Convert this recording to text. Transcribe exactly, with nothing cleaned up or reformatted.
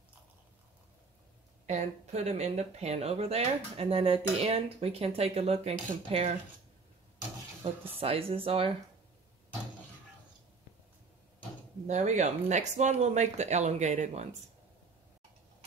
And put them in the pan over there. And then at the end, we can take a look and compare what the sizes are. There we go. Next one, we'll make the elongated ones.